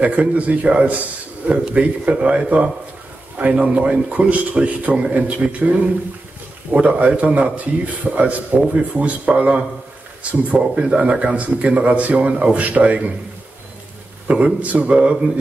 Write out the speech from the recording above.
Er könnte sich als Wegbereiter einer neuen Kunstrichtung entwickeln oder alternativ als Profifußballer zum Vorbild einer ganzen Generation aufsteigen. Berühmt zu werden.